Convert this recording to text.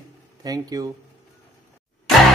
Thank you.